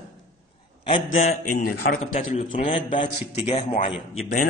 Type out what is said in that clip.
ادى ان الحركة بتاعت الإلكترونات بقت في اتجاه معين. يبقى هنا.